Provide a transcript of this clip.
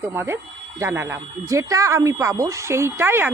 তোমাদের জানালাম। যেটা আমি পাবো সেইটাই আমি।